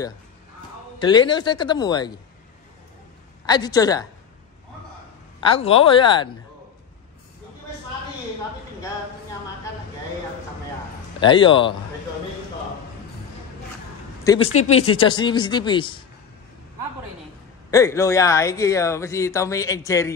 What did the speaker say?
Ya. Delene wis ketemu iki. Ayo dijos ya. Aku nggawa ya. Iki wis mari, tapi tinggal menyamakan gawe aku sampean. Lah iya. Bedone itu. Tipis-tipis dijos tipis-tipis. Apa ini? Eh, lo ya iki ya mesti Tommy and Jerry.